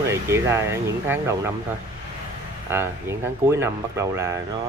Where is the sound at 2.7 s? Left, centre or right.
Centre.